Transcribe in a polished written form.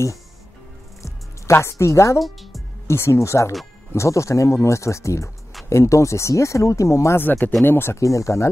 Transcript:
Castigado y sin usarlo. Nosotros tenemos nuestro estilo. Entonces, si es el último Mazda que tenemos aquí en el canal,